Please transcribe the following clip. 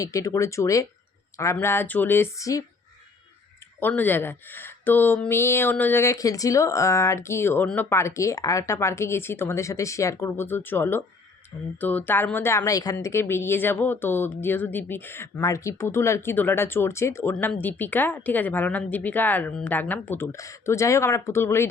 একটু একটু করে চড়ে আমরা চলে এসেছি অন্য জায়গায়। তো মেয়ে অন্য জায়গায় খেলছিল আর কি, অন্য পার্কে, আর একটা পার্কে গেছি, তোমাদের সাথে শেয়ার করবো, তো চলো। তো তার মধ্যে আমরা এখান থেকে বেরিয়ে যাব। তো যেহেতু আর কি পুতুল আর কি দোলাটা চড়ছে, ওর নাম দীপিকা, ঠিক আছে, ভালো নাম দীপিকা আর ডাক নাম পুতুল। তো যাই হোক, আমরা পুতুল বলেই।